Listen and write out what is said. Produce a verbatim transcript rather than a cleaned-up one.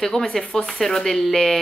Come se fossero delle.